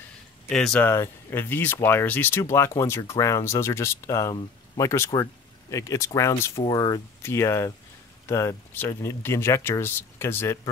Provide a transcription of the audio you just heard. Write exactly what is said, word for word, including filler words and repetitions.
Is uh, are these wires. These two black ones are grounds. Those are just um, microsquirt. It's grounds for the uh, the sorry, the injectors, because it.